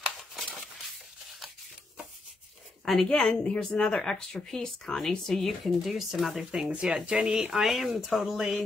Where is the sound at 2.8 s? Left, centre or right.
Centre.